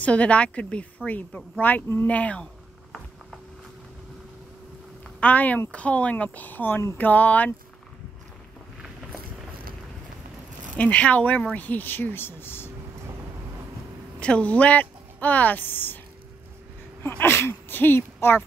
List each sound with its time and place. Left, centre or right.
0.0 s a woman's voice: centre
5.2 s speech: centre
10.8 s speech: centre
14.2 s speech: centre
17.1 s speech: left